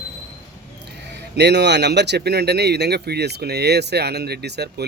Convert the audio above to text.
నేను ఆ నంబర్ చెప్పిన వెంటనే ఈ విధంగా ఫీడ్ చేసుకున్నాను, ASI Anand Reddy sir.